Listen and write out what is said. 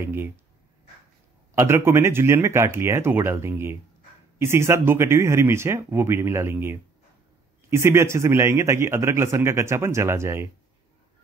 अदरक को मैंने जुलियन में काट लिया है तो वो डाल देंगे। इसी के साथ 2 कटी हुई हरी मिर्च है वो भी मिला लेंगे। इसे भी अच्छे से मिलाएंगे ताकि अदरक लहसुन का कच्चापन चला जाए।